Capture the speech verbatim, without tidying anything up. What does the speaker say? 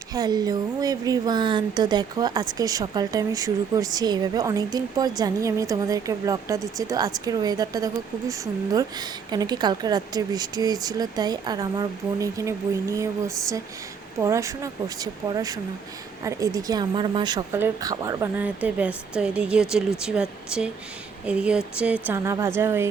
Hello everyone, তো দেখো আজকের সকালটা আমি শুরু করছি এইভাবে। অনেকদিন পর জানি আমি তোমাদেরকে ব্লগটা দিচ্ছি। তো আজকের ওয়েদারটা দেখো খুবই সুন্দর, কেন কি কালকে রাত্রে বৃষ্টি হয়েছিল তাই। আর আমার বোন এখানে বই নিয়ে বসছে, পড়াশোনা করছে, পড়াশোনা। আর এদিকে আমার মা সকালের খাবার বানাতে ব্যস্ত, এদিকে হচ্ছে লুচি ভাজছে, এদিকে হচ্ছে চানা ভাজা হয়ে।